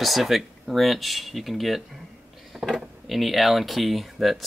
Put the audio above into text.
Specific wrench, you can get any Allen key that